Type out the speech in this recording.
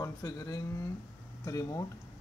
Configuring the remote.